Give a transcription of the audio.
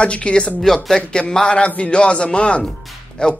Adquirir essa biblioteca que é maravilhosa, mano. É o